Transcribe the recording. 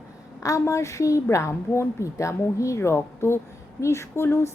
আমার সেই ব্রাহ্মণ পিতামহীর রক্ত নিষ্কলুষ।